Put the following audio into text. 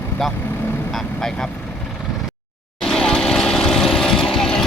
เนาะ อ่ะไปครับ